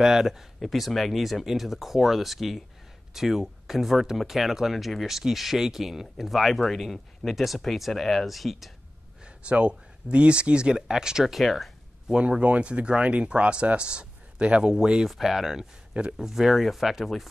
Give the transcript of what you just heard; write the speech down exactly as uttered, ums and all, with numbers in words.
A piece of magnesium into the core of the ski to convert the mechanical energy of your ski shaking and vibrating, and it dissipates it as heat. So these skis get extra care. When we're going through the grinding process, they have a wave pattern. It very effectively